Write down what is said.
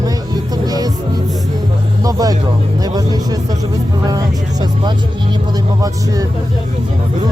I to nie jest nic nowego. Najważniejsze jest to, żeby z problemem się przespać i nie podejmować.